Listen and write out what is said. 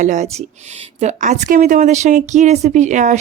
আছি। তো আজকে আমি তোমাদের সঙ্গে কী রেসিপি